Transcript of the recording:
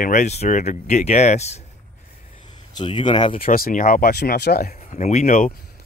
And register it or get gas. So you're going to have to trust in Yahweh Shai. And we know